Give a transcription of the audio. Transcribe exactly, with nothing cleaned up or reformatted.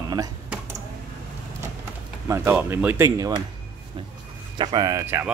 Này. Mảng tàu ẩm thì mới tinh này các bạn này. Chắc là chả bao.